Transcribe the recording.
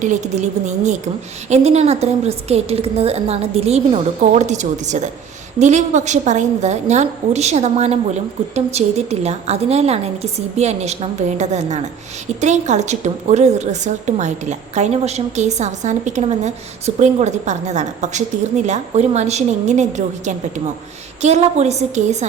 ദിലീപ് നീങ്ങിയേക്കും. എന്തിനാണ് അത്രയും റിസ്ക് ഏറ്റെടുക്കുന്നത് എന്നാണ് ദിലീപിനോട് കോടതി ചോദിച്ചത്. ദിലീപ് പക്ഷെ പറയുന്നത്, ഞാൻ 1% പോലും കുറ്റം ചെയ്തിട്ടില്ല, അതിനാലാണ് എനിക്ക് CBI അന്വേഷണം വേണ്ടത് എന്നാണ്. ഇത്രയും കളിച്ചിട്ടും ഒരു റിസൾട്ടുമായിട്ടില്ല. കഴിഞ്ഞ വർഷം കേസ് അവസാനിപ്പിക്കണമെന്ന് സുപ്രീം കോടതി പറഞ്ഞതാണ്, പക്ഷെ തീർന്നില്ല. ഒരു മനുഷ്യനെ എങ്ങനെ ദ്രോഹിക്കാൻ പറ്റുമോ? Kerala police case